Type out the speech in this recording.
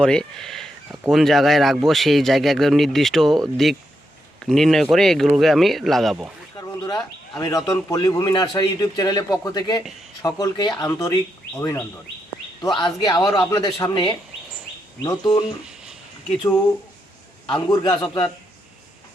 পরে কোন জায়গায় রাখবো সেই জায়গায় একদম নির্দিষ্ট দিক নির্ণয় করে এগুলোকে আমি লাগাবো। নমস্কার বন্ধুরা, আমি রতন পল্লীভূমি নার্সারি ইউটিউব চ্যানেলের পক্ষ থেকে সকলকে আন্তরিক অভিনন্দন। তো আজকে আবারও আপনাদের সামনে নতুন কিছু আঙ্গুর গাছ অর্থাৎ